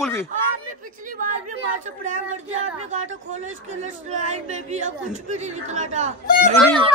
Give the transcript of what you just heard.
भी। आपने पिछली बार भी हमारे से प्रैंक कर दिया, आपने कहा था खोलो इसके अंदर स्लाइम बेबी, अब कुछ भी नहीं निकला था। नहीं।